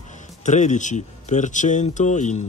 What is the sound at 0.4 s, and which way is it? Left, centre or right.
Speech, left.